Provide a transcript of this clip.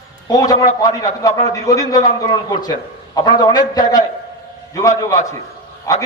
পৌঁছ আমরা পারি না, কিন্তু আপনারা দীর্ঘদিন ধরে আন্দোলন করছেন, আপনাদের অনেক জায়গায় যোগাযোগ আছে। আগে।